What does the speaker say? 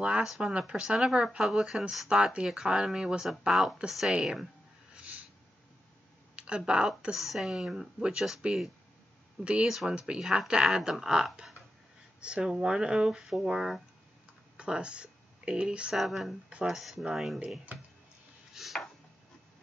Last one, the percent of Republicans thought the economy was about the same. About the same would just be these ones, but you have to add them up. So 104 plus 87 plus 90.